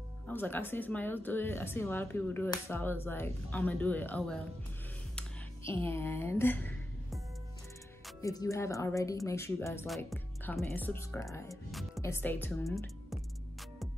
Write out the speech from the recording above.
I was like, I seen somebody else do it. I seen a lot of people do it, so I was like, I'm gonna do it. Oh well. And if you haven't already, make sure you guys like, comment, and subscribe, and stay tuned.